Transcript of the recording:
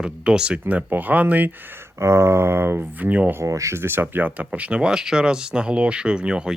Досить непоганий. В нього 65-та поршнева, ще раз наголошую, в нього.